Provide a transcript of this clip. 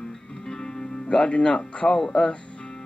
God did not call us.